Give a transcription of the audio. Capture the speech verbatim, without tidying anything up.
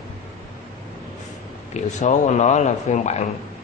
Kiểu số của nó là phiên bản.